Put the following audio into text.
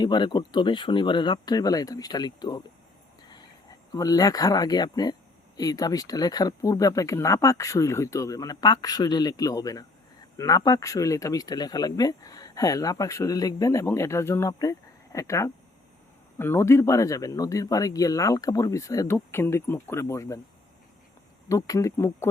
শনিবারে করতে হবে, শনিবারে রাত্রের বেলায় তাবিজটা লিখতে হবে। এবং লেখার আগে আপনি এই তাবিজটা লেখার পূর্বে আপনাকে নাপাক শরীর হইতে হবে, মানে পাক শরীরে লিখলে হবে না, নাপাক শরীরে তাবিজটা লেখা লাগবে। হ্যাঁ, নাপাক শরীরে লিখবেন এবং এটার জন্য আপনি একটা নদীর পাড়ে যাবেন, নদীর পাড়ে গিয়ে লাল কাপড় বিছায় দক্ষিণ দিক মুখ করে বসবেন। দক্ষিণ দিক মুখ করে।